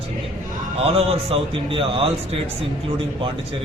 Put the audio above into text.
All over South India, all states including Pondicherry.